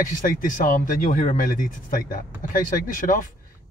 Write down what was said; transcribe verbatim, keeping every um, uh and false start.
Actually stay disarmed, and you'll hear a melody to state that. Okay, so ignition off.